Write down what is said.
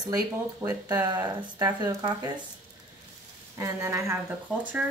Labeled with the Staphylococcus, and then I have the culture.